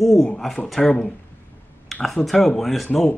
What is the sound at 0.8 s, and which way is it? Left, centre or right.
Speech, left.